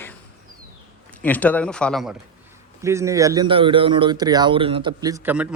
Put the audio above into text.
ಇನ್ಸ್ಟಾದಾಗೂ follow ಮಾಡಿರಿ please. ನೀವು ಎಲ್ಲಿಂದ ವೀಡಿಯೋ ನೋಡೋಗಿತ್ರಿ, ಯಾವ ಊರಿಂದ ಅಂತ ಪ್ಲೀಸ್ ಕಮೆಂಟ್.